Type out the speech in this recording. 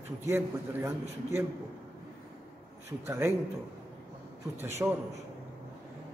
Su tiempo, entregando su tiempo, su talento, sus tesoros.